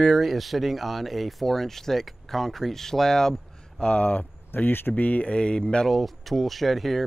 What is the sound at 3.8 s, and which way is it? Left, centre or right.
Speech, left.